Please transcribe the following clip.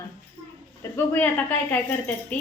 तर बघूया आता काय काय करतात ती.